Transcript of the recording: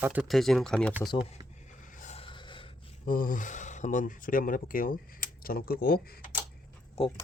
따뜻해지는 감이 없어서 한번 수리 한번 해볼게요. 전원 끄고 꼭.